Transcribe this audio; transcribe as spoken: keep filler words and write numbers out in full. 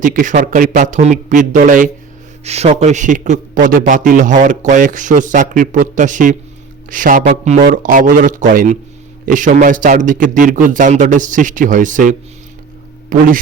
দিকে সরকারি প্রাথমিক বিদ্যালয়ে সরকারি শিক্ষক পদে বাতিল হওয়ার কয়েকশো চাকরি প্রত্যাশী শাহবাগ মোড় অবরোধ করেন। এ সময় চারদিকে দীর্ঘ যানজটের সৃষ্টি হয়েছে। পুলিশ।